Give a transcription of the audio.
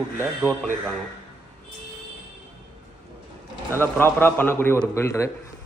வுட்டில் door பண்ணியிருக்காங்க. நல்லா ப்ராப்பராக பண்ணக்கூடிய ஒரு பில்டரு.